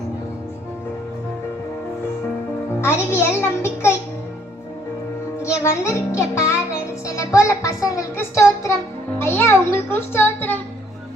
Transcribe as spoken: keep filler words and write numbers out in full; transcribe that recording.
அறிவியல் நம்பிக்கை. இங்கே வந்திருக்க பேரண்ட்ஸ், என்ன போல பசங்களுக்கு ஸ்தோத்திரம். ஐயா, உங்களுக்கும் ஸ்தோத்திரம்.